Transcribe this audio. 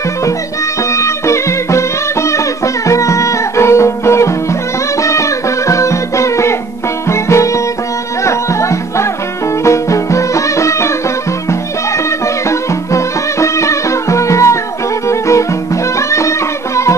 (no speech)